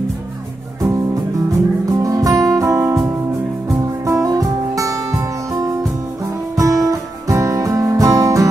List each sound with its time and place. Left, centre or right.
1.9 s music: right
4.0 s music: right